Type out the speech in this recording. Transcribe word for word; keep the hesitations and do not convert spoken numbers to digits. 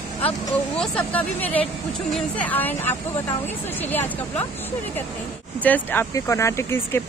अब वो सब का भी मैं रेट पूछूंगी उनसे एंड आपको बताऊंगी। सो चलिए आज का ब्लॉग शुरू करते हैं। जस्ट आपके कर्नाटक के।